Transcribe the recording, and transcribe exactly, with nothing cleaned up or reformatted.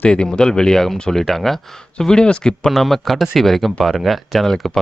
தேதி முதல் வெளியாகும்னு சொல்லிட்டாங்க. ஸோ வீடியோவை ஸ்கிப் பண்ணாமல் கடைசி வரைக்கும் பாருங்கள். சேனலுக்கு.